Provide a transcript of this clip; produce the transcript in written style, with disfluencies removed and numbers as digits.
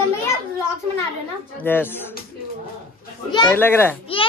भैया व्लॉग्स बना रहे हो ना? यस, सही लग रहा है। ये।